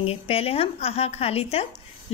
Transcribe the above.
पहले हम अहा खाली तक।